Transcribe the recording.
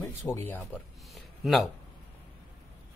हो गई यहाँ पर। नाउ.